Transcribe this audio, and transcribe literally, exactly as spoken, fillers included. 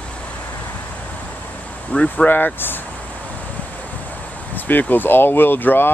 Roof racks. This vehicle's all-wheel drive.